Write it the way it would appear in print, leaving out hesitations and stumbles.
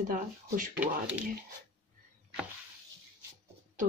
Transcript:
खुशबू आ रही है। तो।